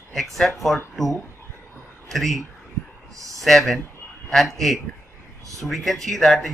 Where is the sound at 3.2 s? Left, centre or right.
Right.